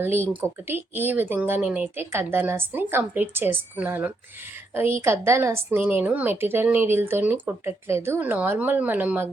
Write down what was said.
మళ్ళీ ఇంకొకటి. ఈ విధంగా నేనైతే కద్దానాస్ని కంప్లీట్ చేసుకున్నాను. ఈ కద్దానాస్ని నేను మెటీరియల్ నీడిల్తో కుట్టట్లేదు. నార్మల్ మనం.